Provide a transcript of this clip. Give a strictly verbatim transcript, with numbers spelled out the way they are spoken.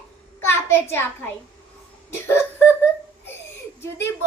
কাপে চা খাই। যদি।